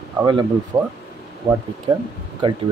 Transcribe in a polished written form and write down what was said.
Available for what we can cultivate.